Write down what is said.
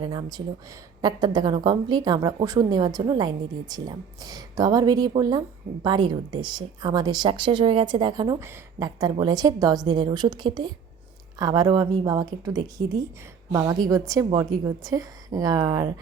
নাম ছিল। ডাক্তার দেখানো কমপ্লিট, আমরা ওষুধ নেওয়ার জন্য লাইন দিয়ে দিয়েছিলাম। তো আবার বেরিয়ে পড়লাম বাড়ির উদ্দেশ্যে। আমাদের সাকসেস হয়ে গেছে দেখানো। ডাক্তার বলেছে 10 দিনের ওষুধ খেতে। আবারও আমি বাবাকে একটু দেখিয়ে দিই, বাবা কী করছে, বর কী করছে। আর।